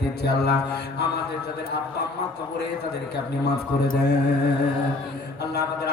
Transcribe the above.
দিচ্ছি আল্লাহ, আমাদের যাদের আব্বা আম্মা কবরে তাদেরকে আপনি মাফ করে দেন আল্লাহ। আমাদের।